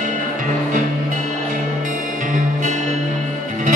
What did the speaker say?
(no speech)